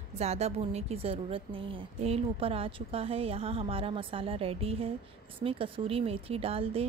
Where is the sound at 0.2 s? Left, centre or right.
Right.